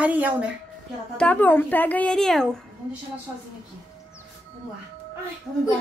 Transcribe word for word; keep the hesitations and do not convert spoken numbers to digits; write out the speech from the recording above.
Ariel, né? Ela tá, tá bom, pega aí, Ariel. Vamos deixar ela sozinha aqui. Vamos lá. Ai, vamos embora.